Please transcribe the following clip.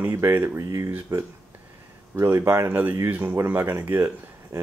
eBay that were used, but really buying another used one, what am I going to get?